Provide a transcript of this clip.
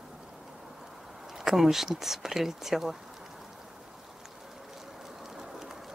Камышница прилетела.